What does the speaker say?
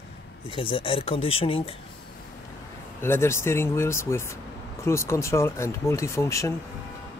It has air conditioning, leather steering wheels with cruise control and multifunction.